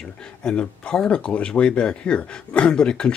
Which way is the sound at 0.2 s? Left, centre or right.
Centre.